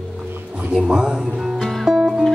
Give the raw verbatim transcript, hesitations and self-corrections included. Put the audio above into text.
Внимаю.